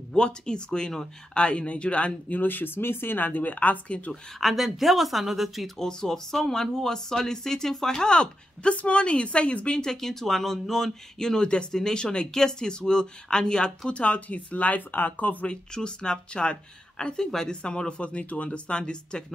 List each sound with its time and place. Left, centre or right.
0.1 s speech: left
2.3 s speech: left
3.3 s speech: left
4.4 s a woman's voice: centre
5.8 s speech: centre; by 9.8 s left
9.8 s speech: centre; by 15.3 s left
15.4 s speech: left